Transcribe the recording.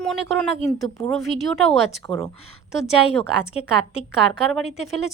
মনে করো না কিন্তু, পুরো ভিডিওটা ওয়াচ করো। তো যাই হোক, আজকে কার্তিক কার কার বাড়িতে ফেলেছে।